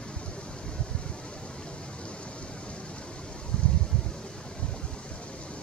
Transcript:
(no speech)